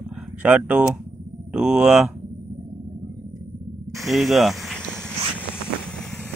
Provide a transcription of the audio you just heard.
1, 2, 3.